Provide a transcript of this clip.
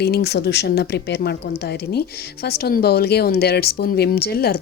Cleaning ಸೊಲ್ಯೂಷನ್ನ prepare ಮಾಡ್ಕೊತಾ ಇದ್ದೀನಿ. First ಒಂದು ಬೌಲ್ಗೆ ಒಂದೆರಡು spoon Vim gel,